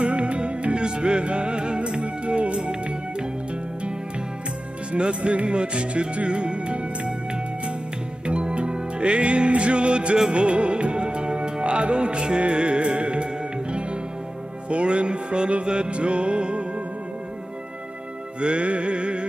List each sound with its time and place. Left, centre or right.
0.0 s music: right
4.9 s music: right
8.3 s music: right
18.4 s music: right